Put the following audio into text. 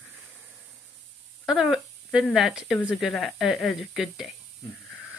Other than that, it was a good day.